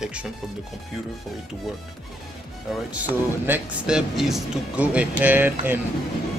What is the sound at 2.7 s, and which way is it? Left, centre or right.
Speech, centre.